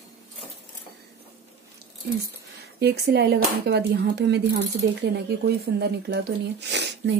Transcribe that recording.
एक सिलाई लगाने के बाद यहाँ पे हमें ध्यान से देख लेना है कि कोई फंदा निकला तो नहीं है, नहीं।